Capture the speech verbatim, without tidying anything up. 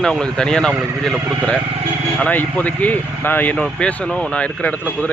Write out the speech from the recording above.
நான் உங்களுக்கு தனியாக நான் உங்களுக்கு வீடியோவில் கொடுக்குறேன். ஆனால் இப்போதைக்கு நான் என்னோட பேசணும், நான் இருக்கிற இடத்துல குதிரை.